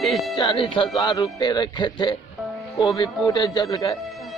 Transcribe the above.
30-40 हजार रुपए रखे थे, वो भी पूरे जल गए।